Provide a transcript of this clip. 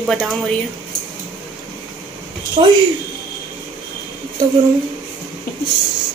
बादाम हो रही है। तो गर्म।